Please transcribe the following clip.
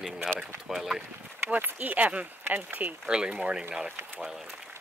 Nautical twilight. What's EMNT? Early morning nautical twilight.